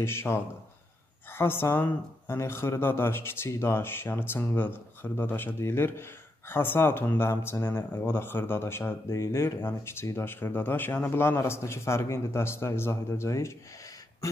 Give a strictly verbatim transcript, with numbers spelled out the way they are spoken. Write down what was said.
Şadır. Hasan, yəni xırda daş, kiçik daş, yəni çınqıl, xırda daşa deyilir. Hasatun da həmçinin, yəni o da xırda daşa deyilir. Yəni kiçik daş, xırda daş. Yəni bunların arasındakı fərqi indi dərsdə izah edəcəyik.